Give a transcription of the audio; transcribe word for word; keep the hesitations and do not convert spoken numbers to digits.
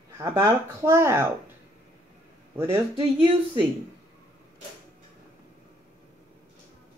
How about a cloud? What else do you see?